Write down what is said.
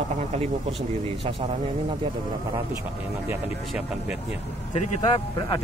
Lapangan Kalibokor sendiri, sasarannya ini nanti ada berapa ratus Pak yang nanti akan dipersiapkan bednya? Jadi kita